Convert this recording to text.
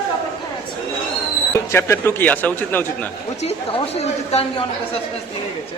Chapter 2 কি আসা উচিত না উচিত না? উচিত, অবশ্যই উচিত, কারণ কি অনেকটা সাসপেন্স দিয়ে গেছে।